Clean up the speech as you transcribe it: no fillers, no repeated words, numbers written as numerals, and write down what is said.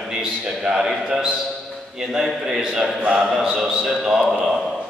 Kninska Karitas je najprej zahvala za vse dobro,